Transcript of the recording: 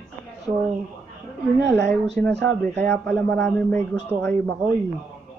So, yun nga, lagi ko sinasabi, kaya pala marami may gusto kay Makoy.